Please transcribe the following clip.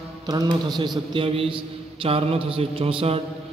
ત્રણનો થશે 27, ચારનો થશે 64.